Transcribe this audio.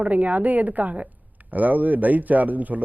போடுறீங்க, அது எதுக்காக? அதாவது டை சார்ஜ்னு சொல்றது.